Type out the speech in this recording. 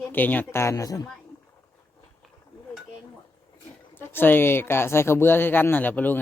แกงยอดตาลว่าซั่น ใส่กะใส่ข้าวเบื่อคือกันนั่นแหละปะลุง